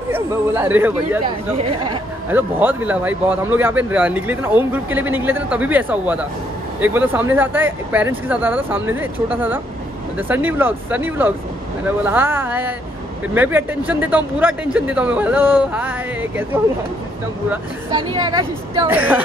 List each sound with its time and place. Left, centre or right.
0.1 s speech: centre
2.3 s speech: centre
17.5 s speech: centre